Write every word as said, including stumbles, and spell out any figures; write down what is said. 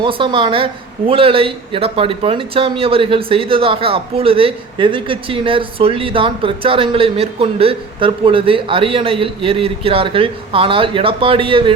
மோசமான ஊழலை எடப்பாடி பழனிசாமி அவர்கள் செய்ததாக அப்பொழுதே எதிர்க்கட்சியினர் சொல்லிதான் பிரச்சாரங்களை மேற்கொண்டு தற்பொழுது அரியணையில் ஏறியிருக்கிறார்கள். ஆனால் எடப்பாடியை.